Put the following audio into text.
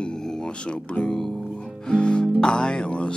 Was so blue. I was.